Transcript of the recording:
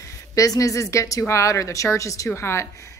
Businesses get too hot or the church is too hot.